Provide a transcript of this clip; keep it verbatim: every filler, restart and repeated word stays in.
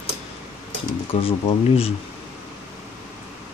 Покажу поближе.